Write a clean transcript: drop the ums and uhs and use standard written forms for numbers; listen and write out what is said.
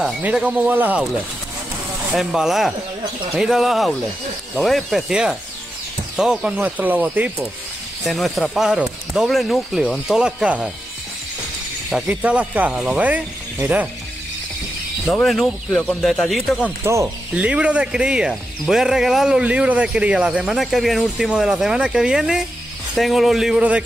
Mira cómo van las jaulas. Embalar. Mira las jaulas. ¿Lo ves? Especial. Todo con nuestro logotipo de nuestra pájaro. Doble núcleo en todas las cajas. Aquí están las cajas, ¿lo veis? Mira. Doble núcleo, con detallito, con todo. Libro de cría. Voy a regalar los libros de cría. La semana que viene, último de la semana que viene, tengo los libros de